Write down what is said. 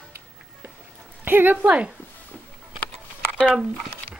Here, go play.